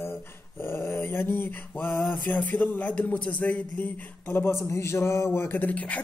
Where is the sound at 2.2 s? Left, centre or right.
Left.